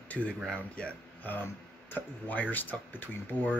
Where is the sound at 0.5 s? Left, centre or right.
Centre.